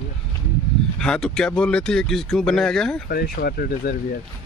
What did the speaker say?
हाँ, तो क्या बोल रहे थे, ये क्यों बनाया गया है? Fresh water reservoir.